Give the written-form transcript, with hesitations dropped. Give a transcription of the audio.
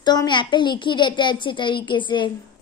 तो हम यहाँ पे लिख ही देते हैं अच्छी तरीके से।